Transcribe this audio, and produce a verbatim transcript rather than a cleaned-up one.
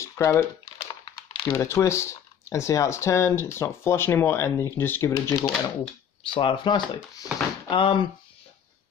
Grab it, give it a twist, and see how it's turned. It's not flush anymore, and you can just give it a jiggle and it will slide off nicely. Um,